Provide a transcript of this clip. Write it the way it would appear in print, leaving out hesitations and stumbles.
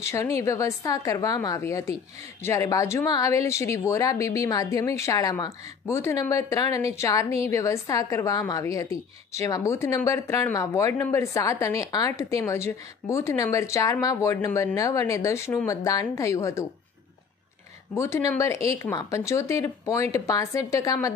6ની વ્યવસ્થા કરવામાં આવી હતી. જ્યારે બાજુમાં આવેલ શ્રી વોરા બીબી માધ્યમિક શાળામાં બૂથ નંબર 3 અને 4ની વ્યવસ્થા કરવામાં આવી હતી, જેમાં બૂથ નંબર 3માં વોર્ડ નંબર 7 અને 8 તેમજ બૂથ નંબર 4માં વોર્ડ નંબર 9 અને 10નું મતદાન થયું હતું. બૂથ નંબર 1માં 75.65% મતદાન.